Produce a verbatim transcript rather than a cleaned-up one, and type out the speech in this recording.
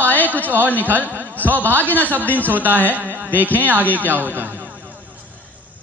आए कुछ और निखर, सौभाग्य न सब दिन सोता है, देखें आगे क्या होता है।